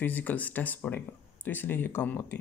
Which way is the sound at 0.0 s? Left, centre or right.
Centre.